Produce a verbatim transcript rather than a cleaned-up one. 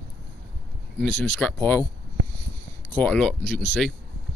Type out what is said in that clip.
And it's in the scrap pile. Quite a lot, as you can see.